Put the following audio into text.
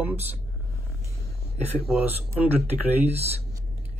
If it was 100 degrees,